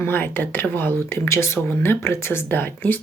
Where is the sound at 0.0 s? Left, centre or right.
Left.